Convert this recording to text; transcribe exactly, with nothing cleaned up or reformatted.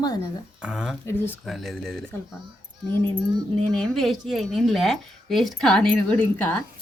ఆ? ఇటు చూసుకో. ఆ, లేదు లేదు లేదు. స్వల్ప నేను ఎన్- నేనేం వేస్ట్ చేయనులే, వేస్ట్ కా నేను కూడా ఇంకా.